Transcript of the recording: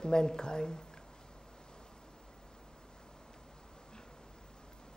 Mankind.